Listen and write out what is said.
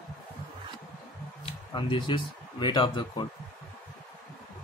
And this is weight of the code.